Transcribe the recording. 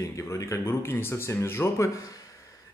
Деньги. Вроде как бы руки не совсем из жопы.